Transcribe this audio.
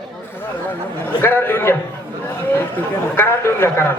करार लिहून घ्या, करार लिहून घ्या, करार.